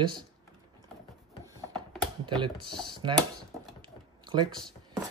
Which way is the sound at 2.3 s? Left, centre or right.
Centre.